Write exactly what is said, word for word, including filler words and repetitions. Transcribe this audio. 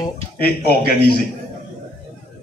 Et organisée.